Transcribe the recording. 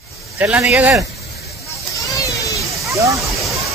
चलना नहीं है घर? क्यों?